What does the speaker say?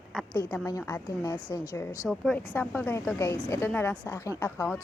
Update naman yung ating Messenger. So, for example, ganito guys, ito na lang sa aking account.